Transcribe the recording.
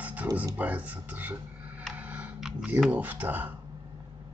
Это вызывается, это же делов-то.